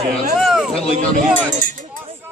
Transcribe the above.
Penalty coming against.